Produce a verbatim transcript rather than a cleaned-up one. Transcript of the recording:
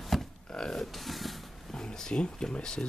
Uh, let me see, get my scissors.